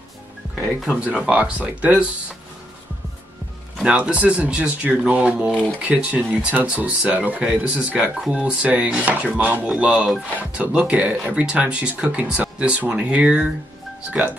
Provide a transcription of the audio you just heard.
Okay, it comes in a box like this. Now, this isn't just your normal kitchen utensil set, okay? This has got cool sayings that your mom will love to look at every time she's cooking something. This one here, it's got